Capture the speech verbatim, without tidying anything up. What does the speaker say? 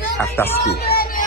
After school.